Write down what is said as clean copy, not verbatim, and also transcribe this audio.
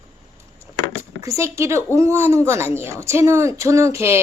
그 새끼를 옹호하는 건 아니에요. 저는 걔.